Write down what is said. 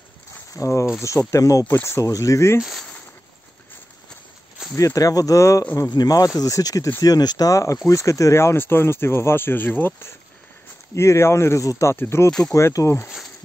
Защото те много пъти са лъжливи. Вие трябва да внимавате за всичките тия неща, ако искате реални стойности във вашия живот и реални резултати. Другото, което